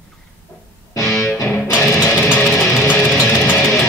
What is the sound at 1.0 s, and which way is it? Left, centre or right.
Music, centre.